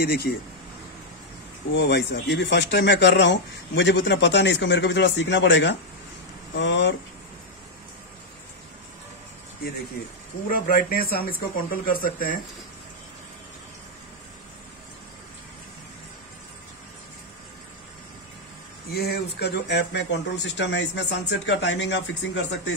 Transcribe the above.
ये देखिए, वो भाई साहब, ये भी फर्स्ट टाइम मैं कर रहा हूँ, मुझे भी उतना पता नहीं, इसको मेरे को भी थोड़ा सीखना पड़ेगा। और ये देखिए पूरा ब्राइटनेस हम इसको कंट्रोल कर सकते हैं। ये है उसका जो ऐप में कंट्रोल सिस्टम है, इसमें सनसेट का टाइमिंग आप फिक्सिंग कर सकते हैं।